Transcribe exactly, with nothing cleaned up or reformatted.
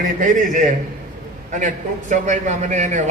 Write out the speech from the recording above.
કરી છે અને ટૂંક સમયમાં મને એને.